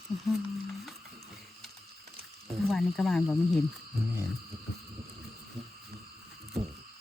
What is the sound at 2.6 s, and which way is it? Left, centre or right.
Speech, centre.